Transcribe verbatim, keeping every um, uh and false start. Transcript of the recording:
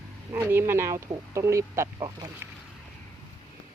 หน้านี้มะนาวถูกต้องรีบตัดออกก่อน